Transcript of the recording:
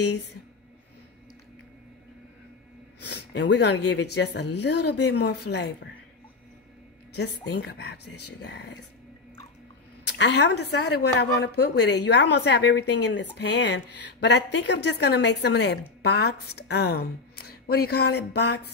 And we're going to give it just a little bit more flavor. Just think about this, you guys. I haven't decided what I want to put with it. You almost have everything in this pan, but I think I'm just going to make some of that boxed, what do you call it? Boxed.